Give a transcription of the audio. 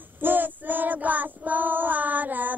This little gospel.